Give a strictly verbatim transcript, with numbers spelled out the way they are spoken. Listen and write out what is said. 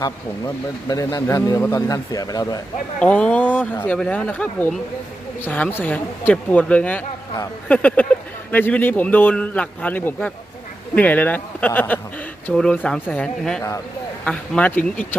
ครับผมก็ไม่ไม่ได้นั่นท่านเดียวเพราะตอนนี้ท่านเสียไปแล้วด้วย อ๋อท่านเสียไปแล้วนะครับผมสามแสนเจ็บปวดเลยฮะ ครับ ในชีวิตนี้ผมโดนหลักพันนี่ผมก็เหนื่อยเลยนะ ครับ โชว์โดนสามแสนนะฮะ ครับ อ่ะมาถึงอีก